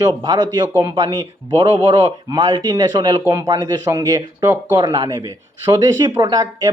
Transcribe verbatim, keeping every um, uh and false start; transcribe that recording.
ভারতীয় কোম্পানি বড় বড় মাল্টি ন্যাশনাল কোম্পানিদের সঙ্গে টক্কর না নেবে। স্বদেশি প্রোডাক্ট।